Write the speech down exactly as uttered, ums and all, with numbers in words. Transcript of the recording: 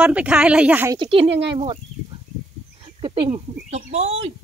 อนไปขายอะไรใหญ่จะกินยังไงหมด กระติม ตกบุย